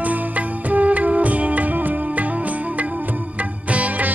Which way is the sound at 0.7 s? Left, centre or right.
Right.